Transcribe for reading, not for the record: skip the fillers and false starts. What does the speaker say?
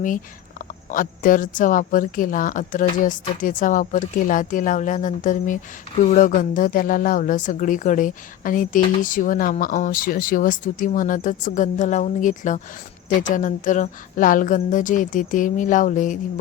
मी अत्तरचा वापर केला. अत्र जे असतं त्याचा वापर केला. ते लावल्यानंतर मी पिवळं गंध त्याला लावलं सगळीकडे आणि तेही शिवस्तुती म्हणतच गंध लावून घेतलं. त्याच्यानंतर लाल गंध जे येते ते मी लावले.